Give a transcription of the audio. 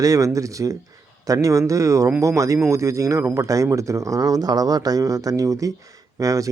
அதுலேயே வெந்துருச்சு. தண்ணி வந்து ரொம்பவும் அதிகமாக ஊற்றி வச்சிங்கன்னா ரொம்ப டைம் எடுத்துடும். அதனால் வந்து அளவாக தண்ணி ஊற்றி வேக வச்சு.